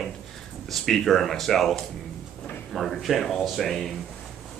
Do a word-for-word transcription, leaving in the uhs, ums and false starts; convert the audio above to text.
The speaker and myself and Margaret Chin all saying,